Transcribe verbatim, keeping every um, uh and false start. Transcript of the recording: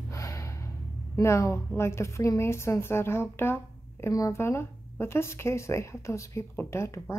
Now, like the Freemasons that helped out in Ravenna, with this case, they have those people dead to rights.